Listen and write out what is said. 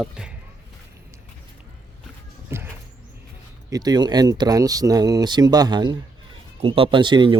Ito yung entrance ng simbahan. Kung papansin niyo,